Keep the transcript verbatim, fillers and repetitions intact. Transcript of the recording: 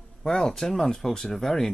Well, Tin Man's posted a very